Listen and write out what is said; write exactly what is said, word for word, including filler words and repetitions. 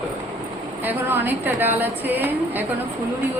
এখনো অনেকটা ডাল আছে, এখনো ফুলুরি।